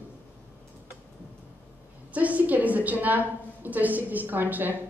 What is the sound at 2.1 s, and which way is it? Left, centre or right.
A woman's voice, right.